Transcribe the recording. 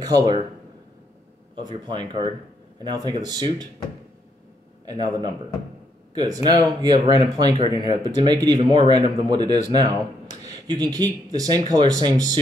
Color of your playing card. And now think of the suit, and now the number. Good, so now you have a random playing card in your head, but to make it even more random than what it is now, you can keep the same color, same suit.